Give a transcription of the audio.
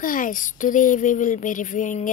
Guys, today we will be reviewing